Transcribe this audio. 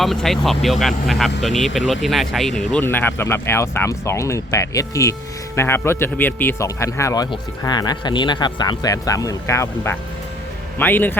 ราะมันใช้ขอบเดียวกันนะครับ ตัวนี้เป็นรถที่น่าใช้อีกหนึ่งรุ่นนะครับสำหรับ L 3218 SP นะครับ รถจดทะเบียนปี 2565 นะ คันนี้นะครับ 339,000 บาท มาอีกหนึ่ง